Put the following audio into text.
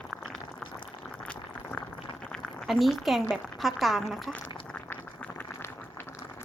อันนี้แกงแบบภาคกลางนะคะ